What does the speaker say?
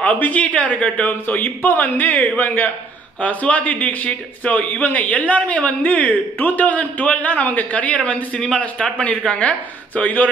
அபிஜிட்டா இருக்கட்டும், ஸோ இப்போ வந்து இவங்க சுவாதி தீக்ஷித், ஸோ இவங்க எல்லாருமே வந்து 2012 தான் அவங்க கரியரை வந்து சினிமாவில் ஸ்டார்ட் பண்ணியிருக்காங்க. ஸோ இது ஒரு